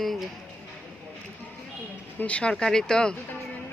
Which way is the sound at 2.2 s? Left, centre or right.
Centre.